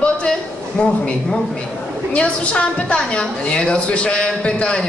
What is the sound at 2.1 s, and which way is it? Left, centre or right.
A woman's voice, left.